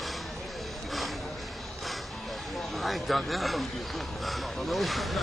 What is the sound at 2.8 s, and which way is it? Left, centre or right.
Speech, centre.